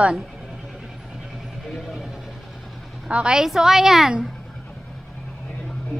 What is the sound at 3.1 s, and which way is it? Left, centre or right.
A woman's voice, centre.